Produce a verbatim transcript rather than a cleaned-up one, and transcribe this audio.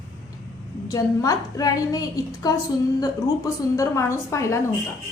जन्मात राणीने इतका सुंदर रूपसुंदर माणूस पाहिला नव्हता.